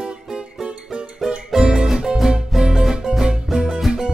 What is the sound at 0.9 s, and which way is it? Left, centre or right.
Music, right.